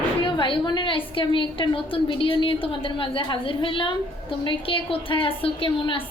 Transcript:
প্রিয় ভাই বোনেরা, আজকে আমি একটা নতুন ভিডিও নিয়ে তোমাদের মাঝে হাজির হইলাম। তোমরা কে কোথায় আছো, কেমন আছো?